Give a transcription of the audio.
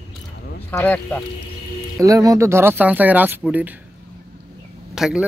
1:30। এর মধ্যে ধরার চান্স থাকে রাজপুরীর থাকলে।